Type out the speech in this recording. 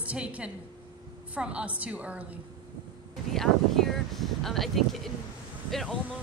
Taken from us too early. To be out here, I think in almost.